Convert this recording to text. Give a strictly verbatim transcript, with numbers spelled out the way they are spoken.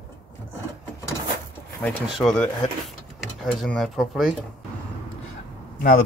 Making sure that it goes in there properly. Now the